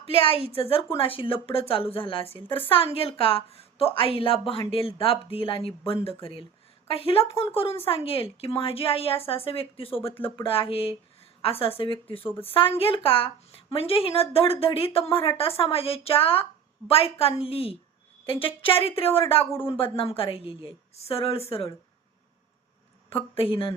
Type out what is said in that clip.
आपल्या आईचं जर कुणाशी लपडं चालू झालं असेल तर सांगेल का? तो आईला भांडेल, दाब देईल आणि बंद करेल का? हिला फोन करून सांगेल की माझी आई असं असं व्यक्तीसोबत लपडं आहे, असं असं व्यक्तीसोबत सांगेल का? म्हणजे हिनं धडधडीत मराठा समाजाच्या बायकांली त्यांच्या चारित्र्यावर डाग उडवून बदनाम करायलेली आहे सरळ सरळ. फक्त हिनं.